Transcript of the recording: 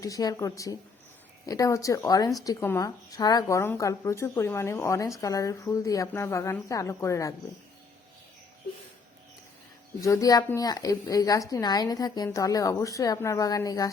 Share করছি। এটা হচ্ছে অরেঞ্জ টিকোমা। সারা গরমকাল প্রচুর পরিমাণে অরেঞ্জ কালারের ফুল দিয়ে আপনার বাগানকে আলো করে রাখবে। যদি আপনি এই গাছটি না এনে থাকেন তাহলে অবশ্যই আপনার বাগানে গাছ।